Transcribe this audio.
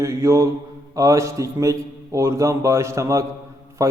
Yol, ağaç dikmek, organ bağışlamak.